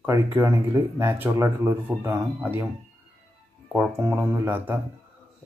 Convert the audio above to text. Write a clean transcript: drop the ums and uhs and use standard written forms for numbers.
കഴിക്കുകയാണെങ്കിൽ നാച്ചുറലായിട്ടുള്ളൊരു ഫുഡാണ്, അധികം കുഴപ്പങ്ങളൊന്നുമില്ലാത്ത.